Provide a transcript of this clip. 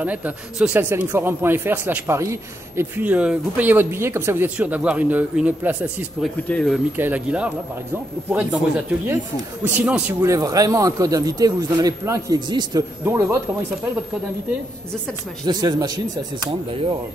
Internet, socialsellingforum.fr/Paris. Et puis, vous payez votre billet, comme ça vous êtes sûr d'avoir une place assise pour écouter Michael Aguilar, là, par exemple, ou pour être dans vos ateliers. Ou sinon, si vous voulez vraiment un code invité, vous en avez plein qui existent, dont le vôtre. Comment il s'appelle, votre code invité? The Sales Machine. The Sales Machine, c'est assez simple d'ailleurs.